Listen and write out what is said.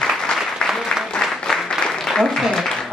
Okay.